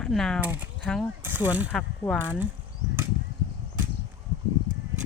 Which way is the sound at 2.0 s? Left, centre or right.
Centre.